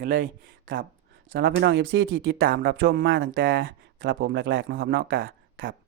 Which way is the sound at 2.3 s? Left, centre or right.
Right.